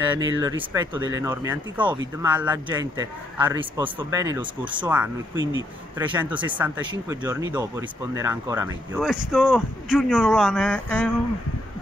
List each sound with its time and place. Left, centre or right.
0.0 s a sound: centre
0.4 s a man's voice: centre
5.3 s speech: right
5.9 s a man's voice: centre